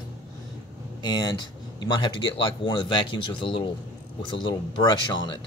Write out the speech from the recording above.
And you might have to get like one of the vacuums with a little brush on it.